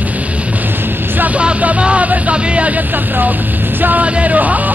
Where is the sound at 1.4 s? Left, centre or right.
Right.